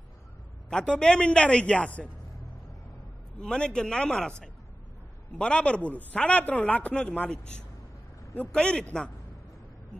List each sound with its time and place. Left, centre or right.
0.7 s a man's voice: centre
3.3 s a man's voice: centre